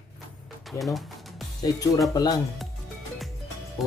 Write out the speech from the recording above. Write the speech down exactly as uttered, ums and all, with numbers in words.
Yan o. Sa itsura pa lang.